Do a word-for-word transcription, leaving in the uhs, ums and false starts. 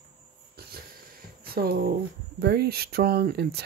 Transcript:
So very strong and